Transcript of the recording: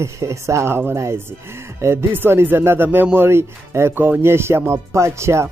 Sawa Harmonize. This one is another memory, kuonyesha mapacha.